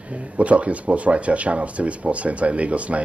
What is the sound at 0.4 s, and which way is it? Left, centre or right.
Speech, right.